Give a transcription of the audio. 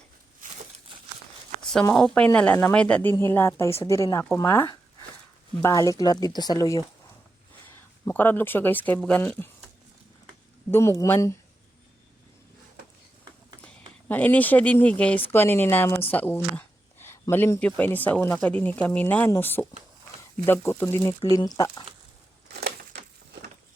So, maupay na la na may-ada dinhi latay, so diri na ako mabalik liwat didto sa luyo. Makaradlok siya, guys, kay bagan dumog man. Ngan ini siya dinhi, guys, kuan ini namon sa una. Malimpyo pa ini sa una kay dinhi kami nanuso. Dagko to dinhi linta.